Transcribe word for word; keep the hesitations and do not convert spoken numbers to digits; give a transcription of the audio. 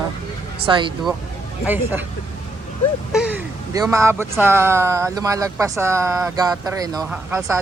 Sidewalk. Ay, sa... Hindi umaabot sa lumalagpas sa gutter eh, no? Kalsada.